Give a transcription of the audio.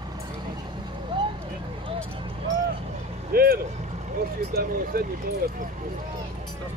Jeno, još dajmo na srednji povrat.